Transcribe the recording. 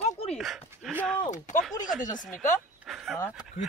거꾸리, 일명 거꾸리가 되지 않습니까? 자, 그게.